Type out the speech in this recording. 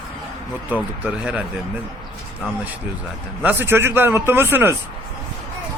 Mutlu oldukları her hallerinde anlaşılıyor zaten. Nasıl çocuklar, mutlu musunuz?